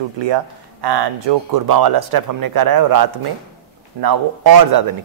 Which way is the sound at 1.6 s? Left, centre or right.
Right.